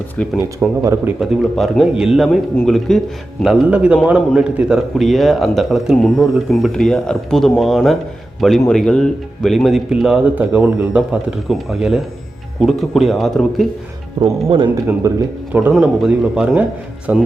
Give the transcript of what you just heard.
Subscribe பண்ணி வச்சுக்கோங்க. வரக்கூடிய பதிவில் பாருங்கள், எல்லாமே உங்களுக்கு நல்ல விதமான முன்னேற்றத்தை தரக்கூடிய அந்த காலத்தில் முன்னோர்கள் பின்பற்றிய அற்புதமான வழிமுறைகள், விலைமதிப்பில்லாத தகவல்கள் தான் பார்த்துட்டு இருக்கோம். ஆகையால் கொடுக்கக்கூடிய ஆதரவுக்கு ரொம்ப நன்றி நண்பர்களே. தொடர்ந்து நம்ம பதிவில் பாருங்கள்.